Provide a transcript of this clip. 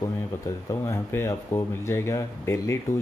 मैं बता देता हूँ, यहाँ पे आपको मिल जाएगा दिल्ली टू।